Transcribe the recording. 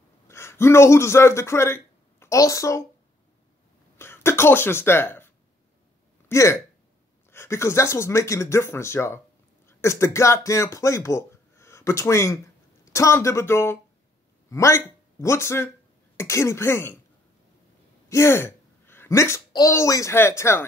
You know who deserves the credit? Also, the coaching staff. Yeah. Because that's what's making the difference, y'all. It's the goddamn playbook between Tom Thibodeau, Mike Woodson, and Kenny Payne. Yeah. Knicks always had talent.